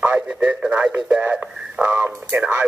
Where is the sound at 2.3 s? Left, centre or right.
Right.